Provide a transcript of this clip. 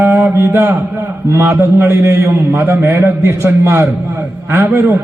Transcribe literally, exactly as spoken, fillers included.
എല്ലാവിധ മതങ്ങളിലെയും മതമേലധ്യക്ഷന്മാർ അവരൊക്കെ.